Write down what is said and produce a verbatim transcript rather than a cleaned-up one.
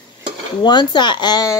Once I add